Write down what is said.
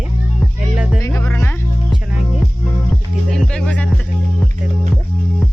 ಎಲ್ಲದನ್ನು ಚೆನ್ನಾಗಿ ಇಟ್ಟಿದ್ದಾರೆ. ನೋಡ್ತಾ ಇರ್ಬೋದು.